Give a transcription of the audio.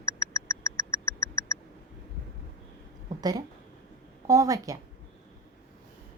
ഉത്തരം കോവയ്ക്ക.